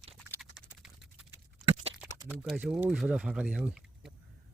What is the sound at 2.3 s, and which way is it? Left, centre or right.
Speech, centre.